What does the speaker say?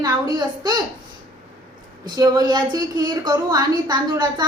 आवडी असते. शेवयाची खीर करू आणि तांदूळाचा.